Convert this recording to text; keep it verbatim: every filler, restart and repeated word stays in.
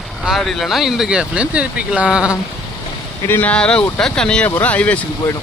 அப்படி இல்லைன்னா இந்த கேப்லேயும் திருப்பிக்கலாம். இப்படி நேராக விட்டா கன்னிகாபுரம் ஹைவேஸுக்கு போயிடும்.